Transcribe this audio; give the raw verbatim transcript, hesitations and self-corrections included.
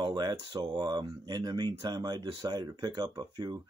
All that. So um, in the meantime, I decided to pick up a few.